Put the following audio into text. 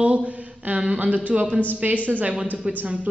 On the two open spaces I want to put some